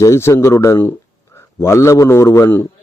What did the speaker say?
ஜெய்சங்கருடன் வல்லவன் ஒருவன்.